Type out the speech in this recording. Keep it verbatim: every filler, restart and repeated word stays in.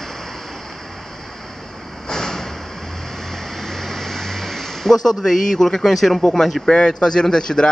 Gostou do veículo, quer conhecer um pouco mais de perto, fazer um test drive?